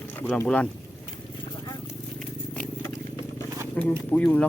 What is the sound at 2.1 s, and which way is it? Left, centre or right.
Purr, centre.